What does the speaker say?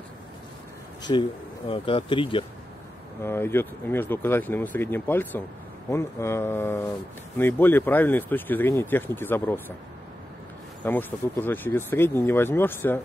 Когда триггер идет между указательным и средним пальцем, он наиболее правильный с точки зрения техники заброса. Потому что тут уже через средний не возьмешься.